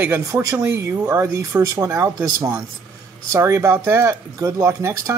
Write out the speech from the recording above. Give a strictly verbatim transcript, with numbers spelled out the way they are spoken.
Unfortunately, you are the first one out this month. Sorry about that. Good luck next time.